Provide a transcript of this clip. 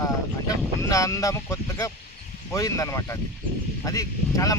అంటే ఉన్న అందము కొత్తగా పోయిందనమాట. అది చాలా.